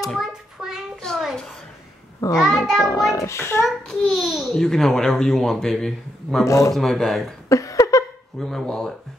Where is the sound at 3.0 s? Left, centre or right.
Left.